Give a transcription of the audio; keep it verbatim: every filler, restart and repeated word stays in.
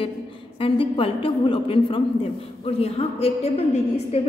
And the quality of wool obtained from them. और यहाँ एक टेबल दी गई, इस टेबल।